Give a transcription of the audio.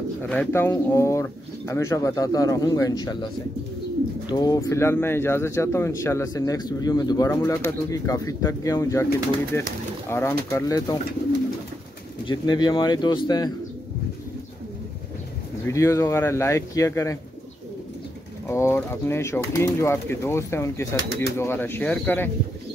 रहता हूँ और हमेशा बताता रहूँगा इंशाल्लाह से। तो फ़िलहाल मैं इजाज़त चाहता हूँ, इंशाल्लाह से नेक्स्ट वीडियो में दोबारा मुलाकात होगी। काफ़ी थक गया हूँ, जाके थोड़ी देर आराम कर लेता हूँ। जितने भी हमारे दोस्त हैं वीडियोज़ वगैरह लाइक किया करें और अपने शौकीन जो आपके दोस्त हैं उनके साथ वीडियोज़ वगैरह शेयर करें।